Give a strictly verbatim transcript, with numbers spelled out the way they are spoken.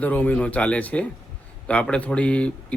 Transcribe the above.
ભાદરવો મહિનો ચાલે છે, તો આપણે થોડી.